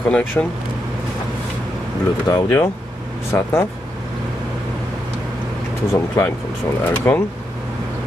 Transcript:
Connection, Bluetooth audio, satnav, two-zone climate control, aircon.